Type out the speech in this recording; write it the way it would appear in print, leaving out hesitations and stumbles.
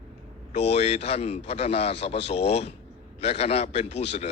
โดยท่านพัฒนาสัพโส และคณะเป็นผู้เสนอ